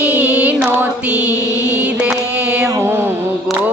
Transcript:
નોતી રે હું.